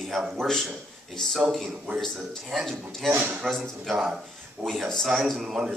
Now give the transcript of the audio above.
Have worship, a soaking where it's the tangible, tangible presence of God, where we have signs and wonders.